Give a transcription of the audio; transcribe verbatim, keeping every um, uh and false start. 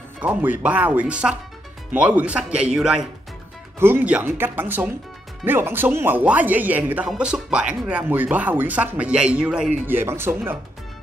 Có mười ba quyển sách, mỗi quyển sách dày nhiêu đây, hướng dẫn cách bắn súng. Nếu mà bắn súng mà quá dễ dàng, người ta không có xuất bản ra mười ba quyển sách mà dày nhiêu đây về bắn súng đâu.